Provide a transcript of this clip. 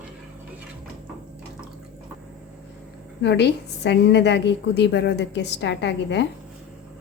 ನೋಡಿ, ಸಣ್ಣದಾಗಿ ಕುದಿ ಬರೋದಕ್ಕೆ ಸ್ಟಾರ್ಟ್ ಆಗಿದೆ.